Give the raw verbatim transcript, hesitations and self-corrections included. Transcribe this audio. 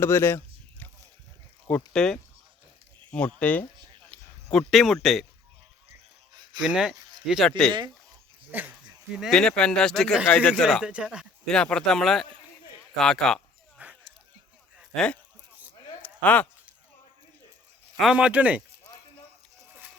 ഇതില് കുട്ടി മുട്ടി കുട്ടി മുട്ടി, പിന്നെ ഈ ചട്ടി, പിന്നെ ഫാന്റാസ്റ്റിക് കൈതച്ചിറ, പിന്നെ അപ്പുറത്ത് നമ്മളെ കാക്ക. ഏ ആ ആ മാറ്റണേ.